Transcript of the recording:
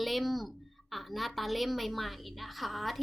เล่ม หน้าตาเล่มใหม่ ๆนะคะ